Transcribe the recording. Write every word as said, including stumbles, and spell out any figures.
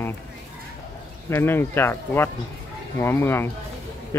และเนื่องจากวัด หัวเมือง